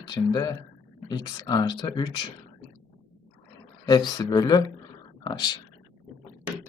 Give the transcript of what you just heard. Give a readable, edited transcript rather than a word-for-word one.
İçinde x artı 3 hepsi bölü h.